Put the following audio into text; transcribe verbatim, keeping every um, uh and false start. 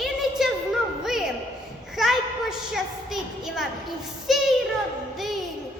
З новим! Хай пощастить і вам, і всій родині.